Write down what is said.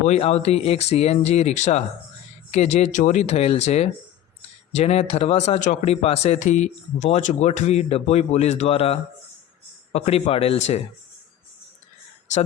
ડભોઈ આવતી એક સીએનજી રિક્ષા કે જે ચોરી થયેલ છે, જેને થરવાસા ચોકડી પાસેથી વોચ ગોઠવી ડભોઈ પોલીસ દ્વારા પકડી પાડેલ છે.